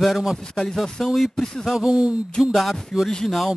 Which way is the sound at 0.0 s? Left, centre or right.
Centre.